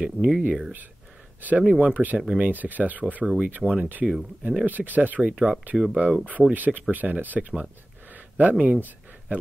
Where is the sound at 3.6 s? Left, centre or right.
Centre.